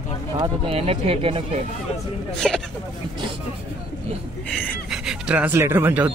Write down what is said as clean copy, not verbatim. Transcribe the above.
हाँ तो एने फेंक, एने फेंक। ट्रांसलेटर बन जाओ।